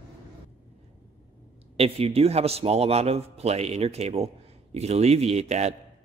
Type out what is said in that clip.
If you do have a small amount of play in your cable, you can alleviate that.